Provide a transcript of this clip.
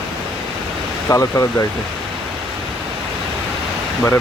चालत चालत जायचं. बऱ्या.